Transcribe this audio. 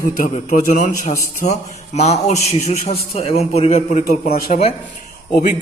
হতে হবে। প্রজনন স্বাস্থ্য, মা ও শিশু স্বাস্থ্য এবং পরিবার পরিকল্পনা সেবায় অভিজ্ঞ।